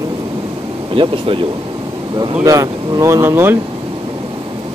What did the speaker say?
Понятно, что я делаю? Да, 0 на 0.